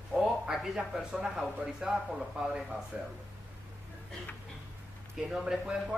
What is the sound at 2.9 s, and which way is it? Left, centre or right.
Speech, right.